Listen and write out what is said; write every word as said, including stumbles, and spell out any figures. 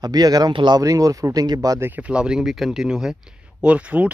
अभी अगर हम फ्लावरिंग और फ्रूटिंग की बात देखें, फ्लावरिंग भी कंटिन्यू है और फ्रूट।